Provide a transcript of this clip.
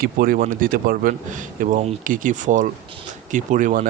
কি পরিমাণে দিতে পারবেন এবং কি কি ফল কি পরিমাণে।